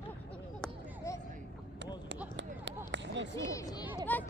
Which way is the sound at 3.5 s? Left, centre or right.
Centre.